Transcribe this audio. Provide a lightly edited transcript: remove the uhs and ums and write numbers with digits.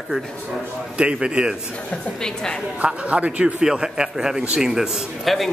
Record David is. Big time. How did you feel after having seen this? Having